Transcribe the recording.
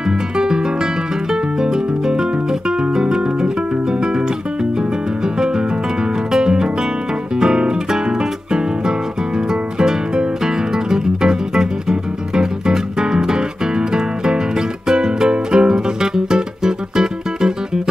(no speech)